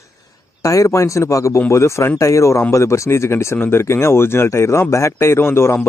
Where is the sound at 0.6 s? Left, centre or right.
Left.